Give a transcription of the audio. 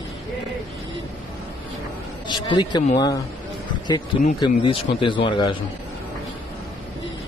Explica-me lá porque é que tu nunca me dizes quando tens um orgasmo.